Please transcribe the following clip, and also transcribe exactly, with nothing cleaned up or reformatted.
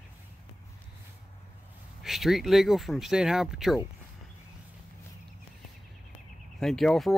Street legal from State Highway Patrol. Thank y'all for watching.